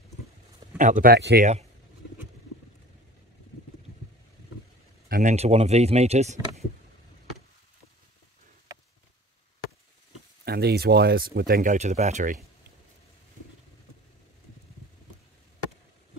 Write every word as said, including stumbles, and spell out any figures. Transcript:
Out the back here, and then to one of these meters. And these wires would then go to the battery.